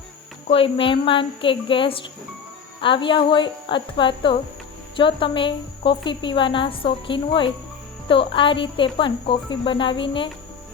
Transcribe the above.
કોઈ મહેમાન કે ગેસ્ટ આવ્યા હોય અથવા તો જો તમે કોફી પીવાના શોખીન હોય તો આ રીતે પણ કોફી બનાવીને.